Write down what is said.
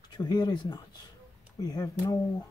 To here is not. We have no.